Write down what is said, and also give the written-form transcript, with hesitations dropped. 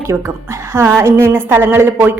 വെക്കും. ഇന്ന ഇന്ന സ്ഥലങ്ങളിൽ പോയി.